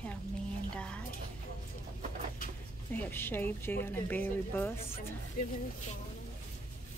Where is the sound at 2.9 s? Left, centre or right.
Centre.